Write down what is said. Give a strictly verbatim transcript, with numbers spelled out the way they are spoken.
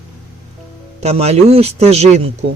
та малюю стежинку.